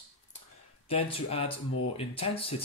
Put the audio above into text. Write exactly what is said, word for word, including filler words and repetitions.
Then to add more intensity,